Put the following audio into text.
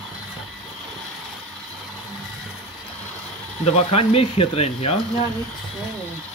Und da war kein Milch hier drin, ja? Ja, nichts. Nee.